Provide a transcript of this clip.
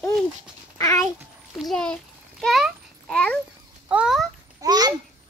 H I J K L O P.